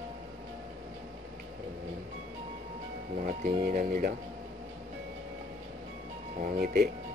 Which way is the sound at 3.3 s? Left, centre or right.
Right.